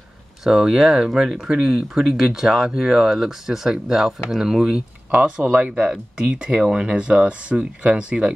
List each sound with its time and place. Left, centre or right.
0.4 s speech: centre
5.4 s speech: right
5.9 s speech: centre